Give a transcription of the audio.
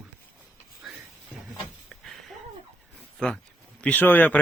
Так, пішов я.